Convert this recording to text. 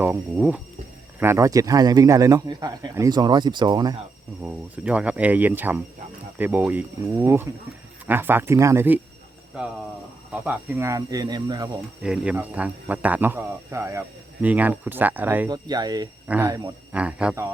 โอ้โหขนาด175ยังวิ่งได้เลยเนาะ ใช่ อันนี้ 212 นะ ครับ โอ้โห สุดยอดครับ แอร์เย็นฉ่ำ จำครับ เทโบอีกโอ้อ่ะฝากทีมงานหน่อยพี่ ก็ขอฝากทีมงาน ANM ด้วยครับผม ANM ทางวัดตาดเนาะ ก็ใช่ครับ มีงานขุดสระอะไร รถใหญ่ได้หมด อ่าครับ ต่อ